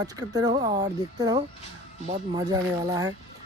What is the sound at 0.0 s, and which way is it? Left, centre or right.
Speech, centre.